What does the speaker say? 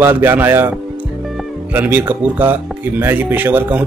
बाद बयान आया रणबीर कपूर का कि मैं जी पेशेवर का हूँ।